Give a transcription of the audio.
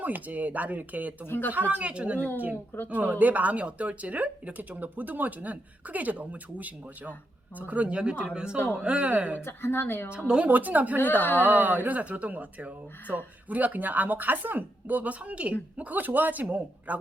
이제 나를 이렇게 좀 생각해주고. 사랑해주는 느낌. 그렇죠. 내 마음이 어떨지를 이렇게 좀 더 보듬어주는 그게 이제 너무 좋으신 거죠. 그래서 그런 이야기를 너무 들으면서 아름다운 예. 짠하네요. 참 너무 멋진 남편이다 이런 생각 들었던 것 같아요. 그래서 우리가 그냥 아 뭐 가슴 뭐 성기 뭐 그거 좋아하지 뭐라고.